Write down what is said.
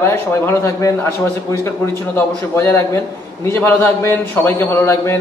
সবাই ভালো থাকবেন, আশেপাশে পরিষ্কার পরিচ্ছন্নতা অবশ্যই বজায় রাখবেন, নিজে ভালো থাকবেন, সবাইকে ভালো রাখবেন।